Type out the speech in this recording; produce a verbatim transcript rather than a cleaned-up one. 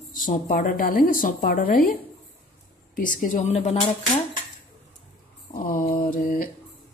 सौंफ पाउडर डालेंगे। सौंफ पाउडर है ये पीस के जो हमने बना रखा है। और।